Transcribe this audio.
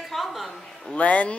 Call him? Len.